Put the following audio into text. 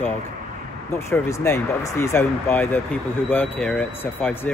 Dog. Not sure of his name, but obviously he's owned by the people who work here at 50.